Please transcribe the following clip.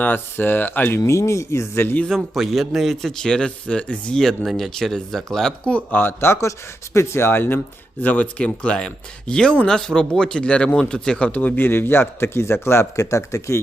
Нас алюміній із залізом поєднується через з'єднання через заклепку, а також спеціальним заводським клеєм. Є у нас в роботі для ремонту цих автомобілів як такі заклепки, так такий.